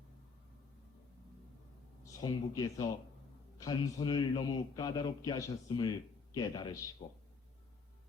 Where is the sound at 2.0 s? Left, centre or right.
Centre.